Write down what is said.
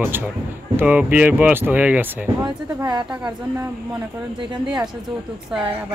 বছর। তো বিয়ের বয়স তো হয়ে গেছে। হয়েছে তো ভাইয়া, টাকার জন্য মনে করেন যেখান দিয়ে আসে যৌতুক চায়, আবার।